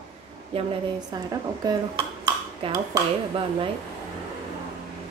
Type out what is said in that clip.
Dòng này thì xài rất ok luôn, cạo khỏe và bền máy.